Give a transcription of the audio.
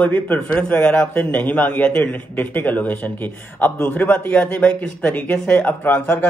कोई भी प्रेफरेंस वगैरह आपसे नहीं मांगी जाती डिस्ट्रिक्ट एलोकेशन की। अब दूसरी बात यह आती है भाई किस तरीके से अब ट्रांसफर का।